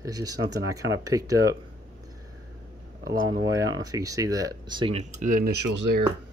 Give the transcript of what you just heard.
It's just something I kind of picked up along the way. I don't know if you can see that signature, the initials there.